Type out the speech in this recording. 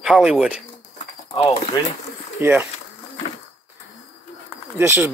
Hollywood. Oh, really? Yeah. This is.